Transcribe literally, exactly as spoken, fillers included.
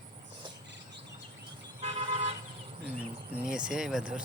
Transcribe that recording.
নিয়েছে, এবার ধরছে।